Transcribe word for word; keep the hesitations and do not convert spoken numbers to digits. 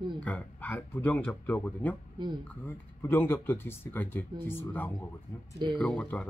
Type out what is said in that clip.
음. 그러니까 바- 부정접도거든요. 음. 그 부정접도 this가 이제 음. this로 나온 거거든요. 네. 그런 것도 알아.